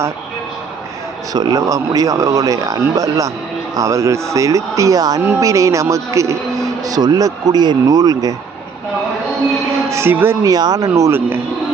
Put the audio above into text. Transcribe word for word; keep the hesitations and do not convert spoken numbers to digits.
சொல்லவா முடியும் அவர்களுடைய அன்பெல்லாம்? அவர்கள் செலுத்திய அன்பினை நமக்கு சொல்லக்கூடிய நூலுங்க, சிவஞான நூலுங்க.